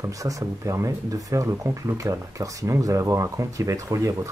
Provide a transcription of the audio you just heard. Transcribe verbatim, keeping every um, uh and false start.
Comme ça, ça vous permet de faire le compte local, car sinon vous allez avoir un compte qui va être relié à votre